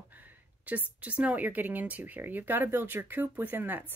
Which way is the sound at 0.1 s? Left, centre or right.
Right.